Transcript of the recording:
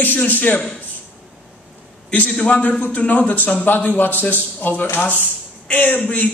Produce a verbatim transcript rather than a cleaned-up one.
Relationships. Is it wonderful to know that somebody watches over us every